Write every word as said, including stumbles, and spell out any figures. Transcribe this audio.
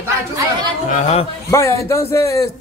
Ajá. Vaya, entonces.